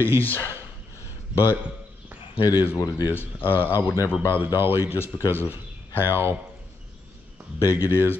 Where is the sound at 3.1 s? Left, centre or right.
Left.